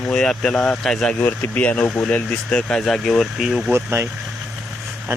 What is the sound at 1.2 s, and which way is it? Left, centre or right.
Speech, left.